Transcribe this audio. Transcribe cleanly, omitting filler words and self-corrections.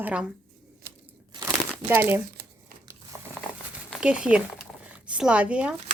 Грам. Далі кефір Славія.